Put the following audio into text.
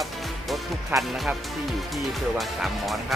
รถทุกคันนะครับที่อยู่ที่อำเภอวังสามหมอนะครับ